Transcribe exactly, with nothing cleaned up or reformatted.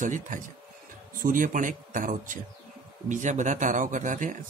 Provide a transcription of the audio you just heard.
ઉત્સર્જિત થાય છે. સૂર્ય પણ એક તારો જ છે. બીજા બધા તારાઓ કરતાં તે.